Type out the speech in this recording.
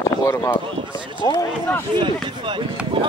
Water him out. Oh, shit.